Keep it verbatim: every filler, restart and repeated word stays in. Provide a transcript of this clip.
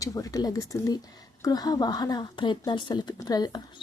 ఊరట లభిస్తుంది. గృహ వాహన ప్రయత్నాలు.